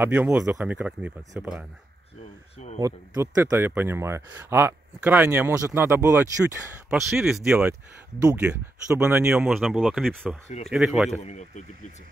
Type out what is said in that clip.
Объем воздуха микрокнипа, все правильно. Все, вот это я понимаю. А крайнее, может, надо было чуть пошире сделать дуги, чтобы на нее можно было клипсу. Сереж, или хватит? У меня в той теплице?